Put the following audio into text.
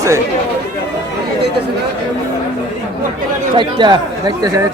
চারটা দেখতেছে।